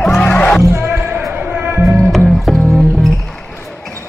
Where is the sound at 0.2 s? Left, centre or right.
Centre.